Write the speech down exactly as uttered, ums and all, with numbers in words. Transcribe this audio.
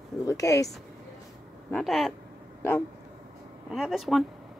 Hulu case. Not that. No. I have this one.